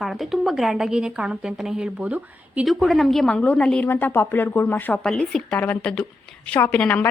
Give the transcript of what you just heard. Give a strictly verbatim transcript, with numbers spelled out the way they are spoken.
ಕಾಣುತ್ತೆ. ತುಂಬ ಗ್ರ್ಯಾಂಡಾಗಿಯೇ ಕಾಣುತ್ತೆ ಅಂತಲೇ ಹೇಳ್ಬೋದು. ಇದು ಕೂಡ ನಮಗೆ ಮಂಗಳೂರಿನಲ್ಲಿ ಇರುವಂಥ popular gold mart ಶಾಪಲ್ಲಿ ಸಿಗ್ತಾ ಇರುವಂಥದ್ದು. ಶಾಪಿನ ನಂಬರ್.